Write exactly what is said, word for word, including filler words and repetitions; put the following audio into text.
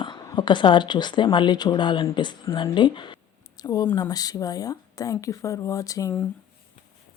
ఒకసారి చూస్తే మళ్ళీ చూడాలనిపిస్తుందండి. ఓం నమ శివాయ. Thank you for watching.